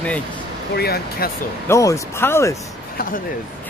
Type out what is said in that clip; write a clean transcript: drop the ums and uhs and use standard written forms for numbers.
Snake. Korean castle. No, it's palace. Palace.